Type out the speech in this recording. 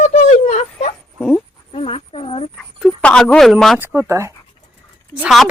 ওই মাছটা। হুম? ওই মাছটা ধরো। তুই পাগল, মাছ কোথায়? সাপ।